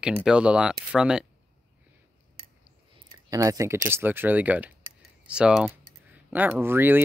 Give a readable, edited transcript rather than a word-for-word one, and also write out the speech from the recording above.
Can build a lot from it, and I think it just looks really good. So not really.